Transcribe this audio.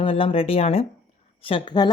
എല്ലാം റെഡിയാണ്. ശകലം.